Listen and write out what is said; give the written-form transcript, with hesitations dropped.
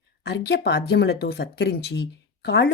అర్ఘ్యపాద్యములతో సత్కరించి కాళ్ళు